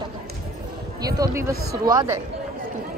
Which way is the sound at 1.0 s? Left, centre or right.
Centre.